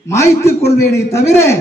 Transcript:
மாய்த்துக் கொள்வேனே தவிர.